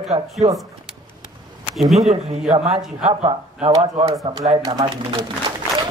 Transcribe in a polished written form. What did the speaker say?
Kiosk immediately ya maji hapa na watu wawe supplied na maji immediately.